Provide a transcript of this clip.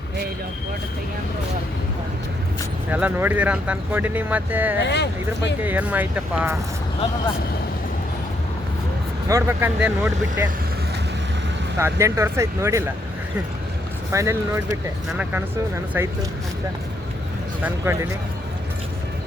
ಎಲ್ಲ ನೋಡಿದಿರ ಅಂತ ಅನ್ಕೊಂಡಿನಿ. ಮತ್ತೆ ಇದ್ರ ಬಗ್ಗೆ ಏನು ಮಾಹಿತಪ್ಪ? ನೋಡ್ಬೇಕಂದೆ ನೋಡಿಬಿಟ್ಟೆ. 18 ವರ್ಷ ಆಯ್ತು ನೋಡಿಲ್ಲ, ಫೈನಲಿ ನೋಡಿಬಿಟ್ಟೆ. ನನ್ನ ಕನಸು ನನಸಾಯ್ತು ಅಂತ ಅನ್ಕೊಂಡಿನಿ.